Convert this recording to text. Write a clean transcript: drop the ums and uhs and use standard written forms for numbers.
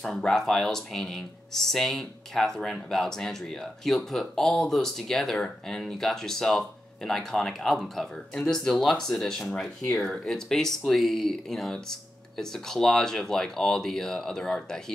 From Raphael's painting, Saint Catherine of Alexandria. He'll put all those together and you got yourself an iconic album cover. In this deluxe edition right here, it's basically, you know, it's a collage of like all the other art that he